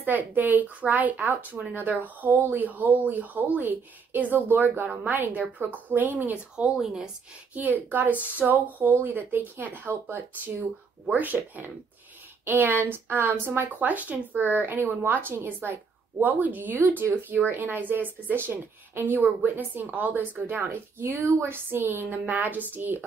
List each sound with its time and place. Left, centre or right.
0.0 s speech: right
6.8 s a woman's voice: centre
7.5 s speech: right